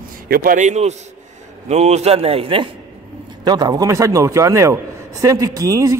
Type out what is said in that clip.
Eu parei nos anéis, né? Então tá, vou começar de novo aqui, ó, anel 115.